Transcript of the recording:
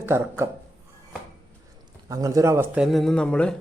തർക്കം. അങ്ങനത്തെ ഒരു അവസ്ഥയിൽ നിന്ന് നമ്മൾ